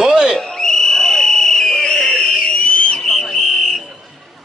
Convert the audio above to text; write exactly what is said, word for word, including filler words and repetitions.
Oi!